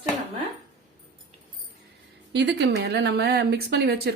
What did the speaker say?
நம்ம இதுக்கு மேல நம்ம மிக்ஸ் பண்ணி வச்சிருக்கோம்.